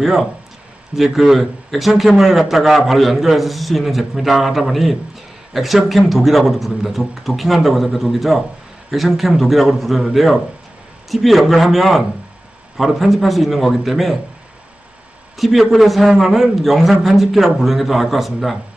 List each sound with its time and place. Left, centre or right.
0.0 s a man's voice: centre
15.3 s a man's voice: centre